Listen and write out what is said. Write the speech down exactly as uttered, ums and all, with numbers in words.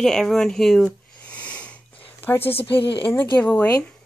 To everyone who participated in the giveaway.